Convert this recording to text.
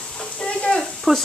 På.